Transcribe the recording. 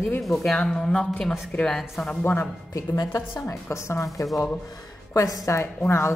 Di Wibo che hanno un'ottima scrivenza, una buona pigmentazione e costano anche poco. Questa è un'altra.